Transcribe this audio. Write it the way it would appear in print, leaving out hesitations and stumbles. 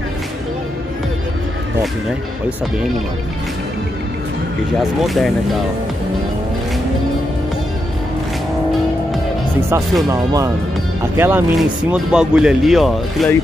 Top, né? Olha essa BM, mano. Porque já é as modernas já, ó. Sensacional, mano. Aquela mina em cima do bagulho ali, ó. Aquilo ali.